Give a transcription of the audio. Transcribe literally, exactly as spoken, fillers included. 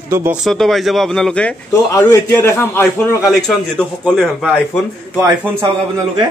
তো বক্সতো পাই যাব আপোনালোকে। তো আৰু এতিয়া দেখাম আইফোনৰ কালেকশ্যন, যিহেতু সকলোৱে ভাল পায় আইফোন। তো আইফোন চাওক আপোনালোকে।